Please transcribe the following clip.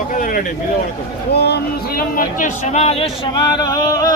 ఓం శ్రియం వర్చస్వమాయుష్యమారో.